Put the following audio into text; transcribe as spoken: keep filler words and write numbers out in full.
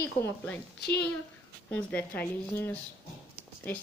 Com uma plantinha, com uns detalhezinhos.